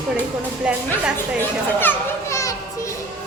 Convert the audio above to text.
করে কোনো প্ল্যান নেই, রাস্তায় এসে হঠাৎ।